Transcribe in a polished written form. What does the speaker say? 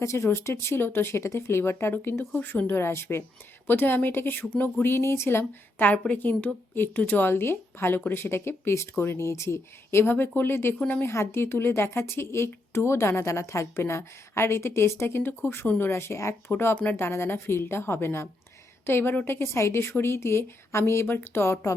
কাছে রোস্টেড ছিল, তো সেটাতে ফ্লেভারটা আরও কিন্তু খুব সুন্দর আসবে। প্রথমে আমি এটাকে শুকনো ঘুরিয়ে নিয়েছিলাম, তারপরে কিন্তু একটু জল দিয়ে ভালো করে সেটাকে পেস্ট করে নিয়েছি। এভাবে করলে দেখুন আমি হাত দিয়ে তুলে দেখাচ্ছি, একটুও দানা দানা থাকবে না, আর এতে টেস্টটা কিন্তু খুব সুন্দর আসে, এক ফোঁটাও আপনার দানা দানা ফিলটা হবে না। তো এবার ওটাকে সাইডে সরিয়ে দিয়ে আমি এবার।